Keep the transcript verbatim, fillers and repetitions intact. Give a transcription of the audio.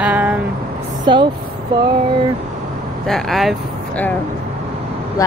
Um, so far that I've um,